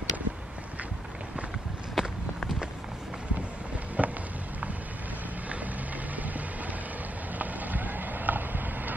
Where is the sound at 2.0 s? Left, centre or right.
Centre.